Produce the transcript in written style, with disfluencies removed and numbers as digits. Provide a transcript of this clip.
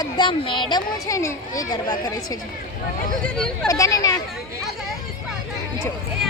બધા મેડમો છે ને એ ગરબા કરે છે. જો. બધાને ના જો.